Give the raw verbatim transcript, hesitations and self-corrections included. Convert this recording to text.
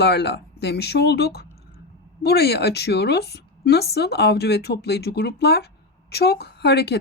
Demiş olduk. Burayı açıyoruz. Nasıl avcı ve toplayıcı gruplar? Çok hareket.